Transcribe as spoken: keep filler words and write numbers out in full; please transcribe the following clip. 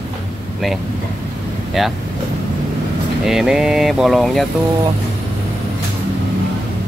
Nih ya. Ini bolongnya tuh.